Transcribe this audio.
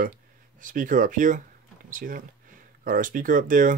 Speaker up here. You can see that. Got our speaker up there.